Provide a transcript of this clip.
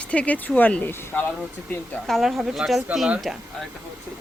থেকে 44। কালার হচ্ছে তিনটা। কালার হবে টোটাল তিনটা। আর একটা হচ্ছে।